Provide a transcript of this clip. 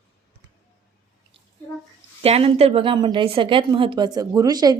त्यानंतर बघा मंडळी, सगळ्यात महत्त्वाचं गुरु.